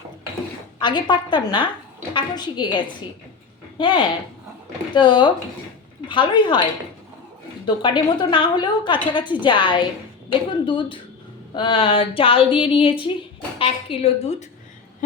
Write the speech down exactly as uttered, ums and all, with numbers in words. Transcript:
আগে পারতাম না, এখন শিখে গেছি। হ্যাঁ, তো ভালোই হয়, দোকানের মতো না হলেও কাছাকাছি যায়। দেখুন, দুধ জাল দিয়ে নিয়েছি, এক কিলো দুধ।